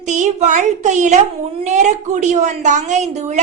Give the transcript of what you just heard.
வாழ்க்கையில முன்னேறக்கூடியவன் தாங்க இந்த.